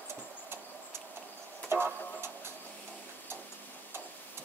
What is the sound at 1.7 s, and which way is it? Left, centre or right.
Music, right.